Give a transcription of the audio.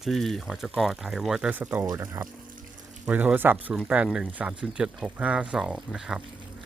ที่หจกไทยวอเตอร์สโตร์นะครับ เบอร์โทรศัพท์ 08130765 2 นะครับ